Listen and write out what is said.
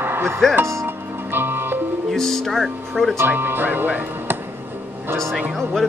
With this, you start prototyping right away. You're just saying, oh, what